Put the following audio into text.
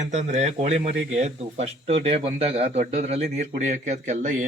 ಅಂತಂದ್ರೆ ಕೋಳಿ ಮರಿಗೆ ಫಸ್ಟ್ ಡೇ ಬಂದಾಗ ದೊಡ್ಡದ್ರಲ್ಲಿ ನೀರ್ ಕುಡಿಯಕ್ಕೆ ಅದಕ್ಕೆಲ್ಲ.